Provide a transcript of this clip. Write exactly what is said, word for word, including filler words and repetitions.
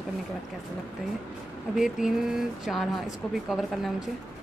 करने के बाद कैसा लगता है ये। अब ये तीन चार, हाँ इसको भी कवर करना है मुझे।